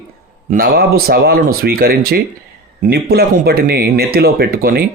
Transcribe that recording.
నవాబు సవాలును స్వీకరించి నిప్పుల కుంపటిని నెత్తిలో పెట్టుకొని.